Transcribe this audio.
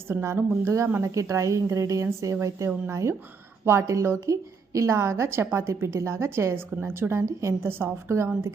ముందుగా మనకి dry ingredients ఏవైతే ఉన్నాయో వాటిల్లోకి ఇలాగా చపాతీ పిండిలాగా చేసుకున్నాను. చూడండి ఎంత సాఫ్ట్గా ఉంది.